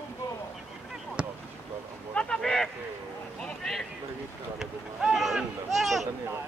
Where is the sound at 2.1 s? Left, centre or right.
Centre.